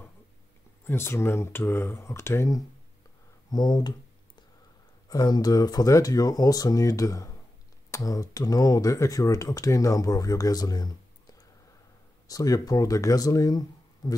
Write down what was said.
instrument to octane mode, and for that you also need to know the accurate octane number of your gasoline. So you pour the gasoline.